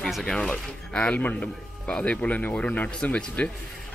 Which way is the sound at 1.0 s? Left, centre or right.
Left.